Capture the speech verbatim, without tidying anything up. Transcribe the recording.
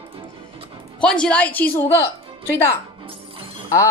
换起来，七十五个最大。啊。